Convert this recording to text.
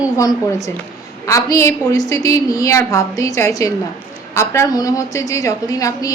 Move on করেছেন। আপনি এই পরিস্থিতি নিয়ে আর ভাবতেই চাইছেন না। আপনার মনে হচ্ছে যে যতদিন আপনি